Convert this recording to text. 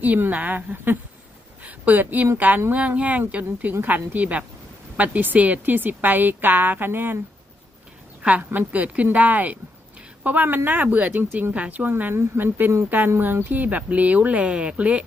อิ่มนะ เปิดอิ่มการเมืองแฮงจนถึงขั้นที่แบบปฏิเสธที่สิไปกาคะแนน ค่ะ มันเกิดขึ้นได้ เพราะว่ามันน่าเบื่อจริง ๆ ค่ะ ช่วงนั้นมันเป็นการเมืองที่แบบเหลวแหลกเละ